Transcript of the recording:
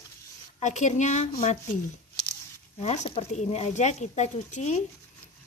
Akhirnya mati. Nah, seperti ini aja kita cuci.